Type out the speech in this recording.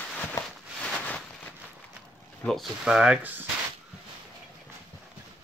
Lots of bags.